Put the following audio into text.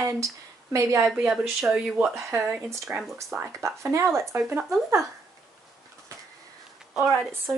And maybe I'll be able to show you what her Instagram looks like. But for now, let's open up the letter. Alright, it's so